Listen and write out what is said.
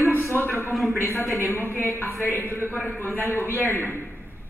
Nosotros como empresa tenemos que hacer esto que corresponde al gobierno?